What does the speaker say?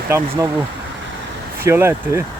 Tam znowu fiolety.